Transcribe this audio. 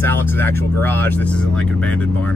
Alex's actual garage. This isn't like an abandoned barn.